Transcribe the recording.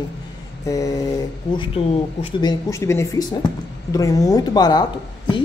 custo e benefício, né? Um drone muito barato e